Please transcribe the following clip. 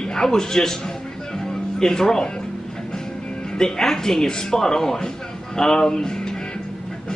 I was just enthralled. The acting is spot on.